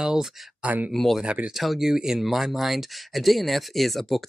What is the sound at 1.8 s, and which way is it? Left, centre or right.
Speech, centre.